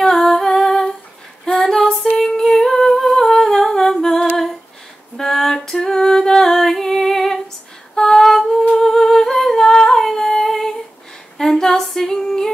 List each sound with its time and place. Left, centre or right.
0.0 s humming: centre
5.1 s female singing: centre
8.7 s humming: centre
11.3 s female singing: centre